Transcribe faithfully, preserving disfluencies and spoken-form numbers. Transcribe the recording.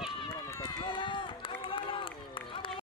La primera anotación de